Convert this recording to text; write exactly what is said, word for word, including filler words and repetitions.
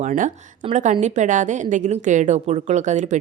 ആണ്. നമ്മുടെ കണ്ണിപ്പെടാതെ എന്തെങ്കിലും കേടോ പുഴുക്കളൊക്കെ അതിൽ.